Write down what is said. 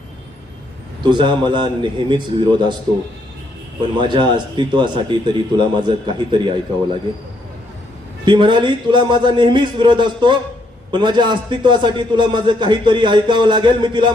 तुझा मला नेहमीच विरोध असतो, पण माझ्या अस्तित्वासाठी तरी तुला माझं काहीतरी ऐकावं लागेल. ती म्हणाली, तुला माझा नेहमीच विरोध असतो, पण माझ्या अस्तित्वासाठी तुला माझं काहीतरी ऐकावं लागेल. मी तिला.